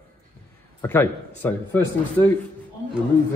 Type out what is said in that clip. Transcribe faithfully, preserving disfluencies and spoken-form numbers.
Okay, so the first thing to do, remove